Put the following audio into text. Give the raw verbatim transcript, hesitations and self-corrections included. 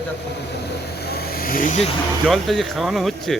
এই যে জলটা যে খাওয়ানো হচ্ছে।